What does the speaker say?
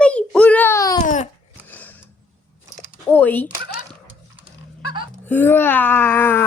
Ура! Ой. Ура!